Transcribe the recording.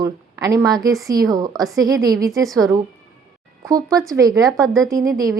आणि मागे सिंह असे हे देवीचे स्वरूप. खूपच वेगळ्या पद्धतीने देवी.